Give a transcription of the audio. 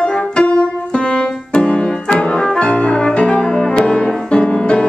(no speech)